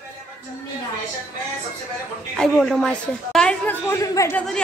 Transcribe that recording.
आई बोल रहा हूँ से। गाइस मैं फोन में बैठा तो।